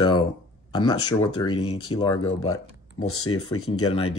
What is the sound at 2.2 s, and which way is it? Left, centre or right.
Speech, left.